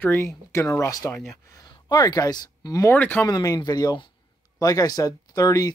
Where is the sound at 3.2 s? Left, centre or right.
Left.